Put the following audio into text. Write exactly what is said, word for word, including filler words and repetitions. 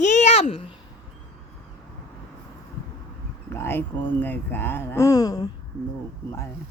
เยี่ยม หลายคนในขาละ อืม ลูกมา